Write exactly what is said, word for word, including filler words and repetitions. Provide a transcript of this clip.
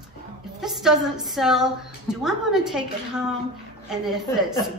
If this doesn't sell, do I want to take it home? And if it's